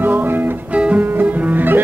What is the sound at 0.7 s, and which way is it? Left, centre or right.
Music, right.